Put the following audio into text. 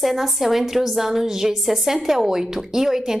Nasceu entre os anos de 68 e 80.